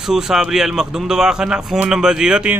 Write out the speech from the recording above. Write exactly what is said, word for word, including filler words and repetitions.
Sabri अल मखदूम दवाखाना, phone number zero तीन।